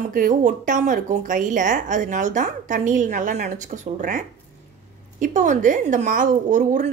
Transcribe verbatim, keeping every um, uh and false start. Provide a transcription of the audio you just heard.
நமக்கு ஒட்டாமல் இருக்கும் கையில், அதனால தான் தண்ணியில் நல்லா நனைச்சிக்க சொல்கிறேன். இப்போ வந்து இந்த மாவு ஒரு உருண்டை.